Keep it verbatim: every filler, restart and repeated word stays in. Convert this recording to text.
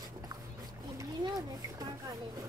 Did you know this car got its